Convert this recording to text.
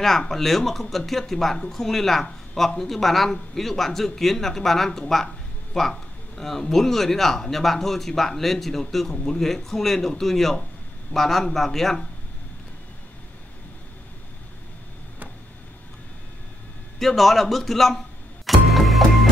Làm. Còn nếu mà không cần thiết thì bạn cũng không nên làm. Hoặc những cái bàn ăn, ví dụ bạn dự kiến là cái bàn ăn của bạn khoảng 4 người đến ở nhà bạn thôi thì bạn lên chỉ đầu tư khoảng 4 ghế, không nên đầu tư nhiều bàn ăn và ghế ăn. Tiếp đó là bước thứ 5.